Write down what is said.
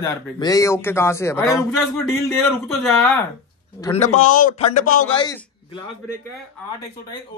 रुपए। भैया ये ओके कहाँ से है? अरे रुक जा, इसको डील दे रहा, रुक तो जा। ठंड पाओ, ठंड पाओ guys. Glass break है, 8 128।